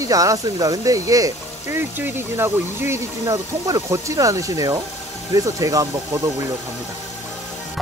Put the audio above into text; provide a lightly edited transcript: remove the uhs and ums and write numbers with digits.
않았습니다. 근데 이게 일주일이 지나고 2주일이 지나도 통발을 걷지를 않으시네요. 그래서 제가 한번 걷어보려고 합니다.